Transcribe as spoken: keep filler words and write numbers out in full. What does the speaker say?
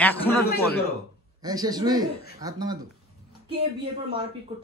এখন আর পরে। এই শেষ রুহি, হাত নামা তো। কে বিয়ের পর মারপিট করতে?